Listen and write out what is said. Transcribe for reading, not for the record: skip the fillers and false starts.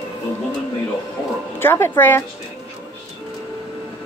The woman made a horrible, Drop it, Freya. Devastating choice.